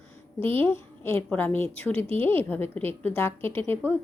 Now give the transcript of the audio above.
দিয়ে এরপর আমি ছুরি দিয়ে এভাবে করে একটু দাগ কেটে নেব।